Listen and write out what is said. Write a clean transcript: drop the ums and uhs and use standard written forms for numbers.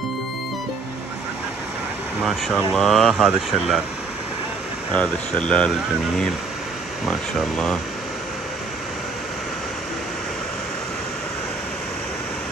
ما شاء الله، هذا الشلال، هذا الشلال الجميل ما شاء الله.